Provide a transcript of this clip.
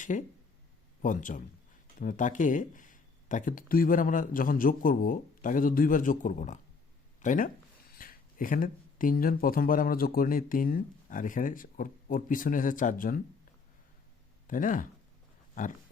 সে পঞ্চম। তাকে তাকে তো দুইবার আমরা যখন যোগ করব, তাকে তো দুইবার যোগ করব না, তাই না? এখানে তিনজন প্রথমবার আমরা যোগ করে নিই তিন, আর এখানে ওর পিছনে আছে চারজন, তাই না? আর